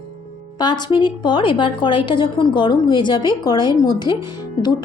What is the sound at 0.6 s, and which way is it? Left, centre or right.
A woman's voice, centre.